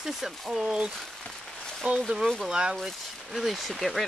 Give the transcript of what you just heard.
This is some old arugula, which really should get rid